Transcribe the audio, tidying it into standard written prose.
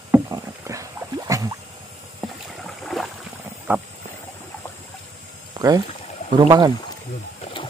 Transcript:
Oke. Mantap. Oke, burung pangan. Belum.